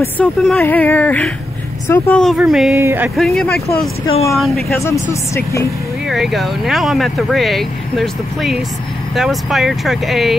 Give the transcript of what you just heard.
With soap in my hair, soap all over me. I couldn't get my clothes to go on because I'm so sticky. Here I go. Now I'm at the rig. There's the police. That was fire truck A.